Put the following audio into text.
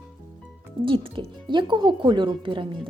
Дітки, якого кольору піраміда?